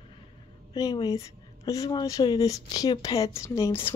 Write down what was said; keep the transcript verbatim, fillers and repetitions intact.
But anyways, I just want to show you this cute pet named